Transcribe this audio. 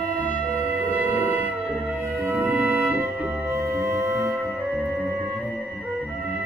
(no speech)